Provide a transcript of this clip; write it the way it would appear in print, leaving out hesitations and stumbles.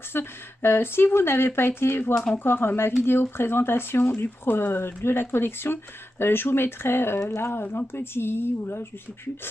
Si vous n'avez pas été voir encore ma vidéo présentation de la collection, je vous mettrai là dans le petit i ou là, je sais plus.